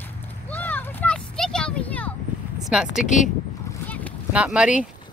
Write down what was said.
Whoa, it's not sticky over here. It's not sticky? Yep. Not muddy?